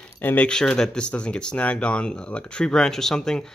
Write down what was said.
And make sure that this doesn't get snagged on like a tree branch or something.